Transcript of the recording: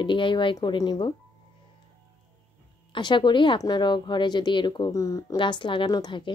DIY করে নিব। আশা করি আপনারাও ঘরে যদি এরকম গাছ লাগানো থাকে।